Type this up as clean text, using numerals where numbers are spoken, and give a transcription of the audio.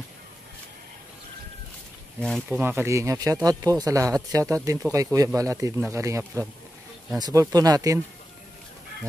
Yan po mga kalingap. Shout out po sa lahat. Shout out din po kay Kuya Bal Atid na Kalingap Rab. Yan, support po natin.